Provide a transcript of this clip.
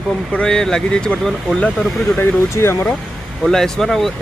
ପମ୍ପରେ ଲାଗିଯାଇଛି ବର୍ତ୍ତମାନ ଓଲା ତରଫରୁ, ଯେଉଁଟାକି ରହୁଛି ଆମର ଓଲା S1 ଆଉ।